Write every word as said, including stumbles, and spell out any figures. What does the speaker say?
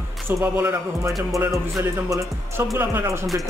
Sofa বলেন, আপনি home item বলেন, অফিসিয়াল আইটেম বলেন, সবগুলো আপনার কালেকশন দেখতে।